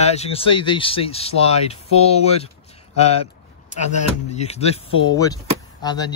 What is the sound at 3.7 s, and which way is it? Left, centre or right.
Speech, left.